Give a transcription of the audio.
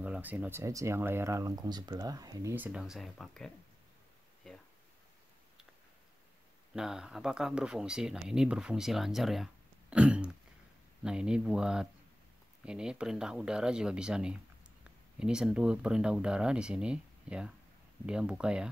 Galaxy Note Edge yang layar lengkung sebelah ini sedang saya pakai ya. Nah, apakah berfungsi? Nah, ini berfungsi lancar ya. Nah, ini buat ini perintah udara juga bisa nih. Ini sentuh perintah udara di sini ya. Dia buka ya.